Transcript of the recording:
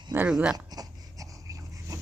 นะลูกนะ